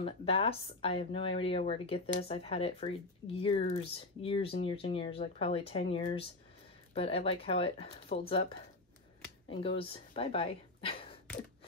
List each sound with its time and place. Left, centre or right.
0.0 s speech: left
9.5 s a woman's voice: centre